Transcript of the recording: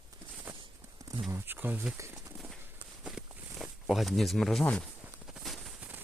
No, aczkolwiek ładnie zmrożony.